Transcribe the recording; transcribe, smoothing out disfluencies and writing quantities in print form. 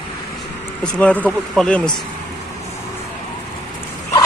Biz bunu hayatı toparlayamayız.